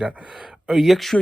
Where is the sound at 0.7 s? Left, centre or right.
Centre.